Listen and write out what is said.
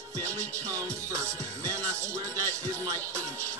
Family come first. Man, I swear that is my theme.